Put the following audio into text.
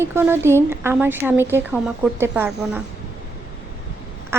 কোনো দিন আমার স্বামীকে ক্ষমা করতে পারবো না।